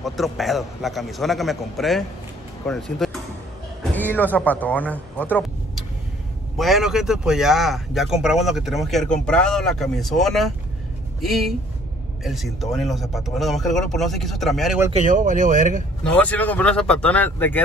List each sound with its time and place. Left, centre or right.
0.0 s a man's voice: centre
14.9 s speech: right
16.0 s a man's voice: centre